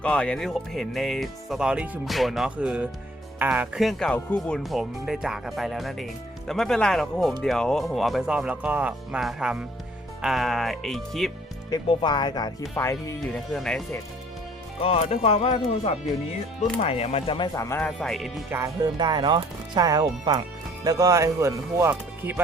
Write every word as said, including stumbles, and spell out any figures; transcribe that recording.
ก็อย่างที่เห็นใน story ชุมชนเนาะคืออ่าเครื่องเก่าคู่บุญผมได้จากกันไปแล้วนั่นเอง แต่ไม่เป็นไรหรอกครับผมเดี๋ยวผมเอาไปซ่อมแล้วก็มาทำ อ่าไอคลิป deck profile กับคลิปไฟที่อยู่ในเครื่องนั้นให้เสร็จ ก็ด้วยความว่าโทรศัพท์เดี๋ยวนี้รุ่นใหม่เนี่ยมันจะไม่สามารถใส่ SD card เพิ่มได้เนาะใช่ครับผมฝั่ง แล้วก็ไอ้ส่วนพวกคลิป